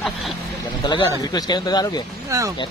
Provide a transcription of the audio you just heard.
Ganun talaga, nag-request kayo ng Tagalog eh. Kaya.